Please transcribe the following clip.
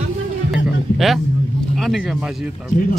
예? 아내가 맛있다고.